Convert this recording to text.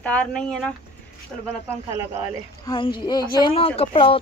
तार नहीं है ना, चलो बंदा पंखा लगा ले। हाँ जी, ये ना कपड़ा।